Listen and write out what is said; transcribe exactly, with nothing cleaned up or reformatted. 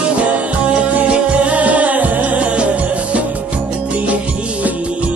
لا ترتاحي لا تريحينا.